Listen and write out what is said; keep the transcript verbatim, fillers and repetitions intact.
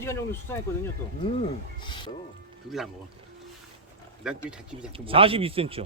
시간 정도 숙성했거든요, 또. 음. 둘이 다 먹어. 난 또 자집이 자꾸 먹어. 사십이 센티미터.